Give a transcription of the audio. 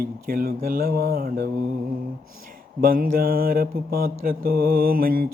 విద్యలు గలవాడవు. బంగారపు పాత్రతో మంచి.